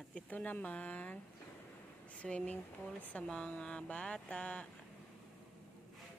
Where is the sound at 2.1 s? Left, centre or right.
Centre.